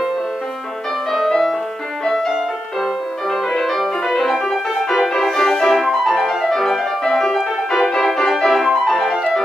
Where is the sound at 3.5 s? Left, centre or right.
Centre.